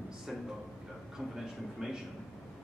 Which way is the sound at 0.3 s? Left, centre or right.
Centre.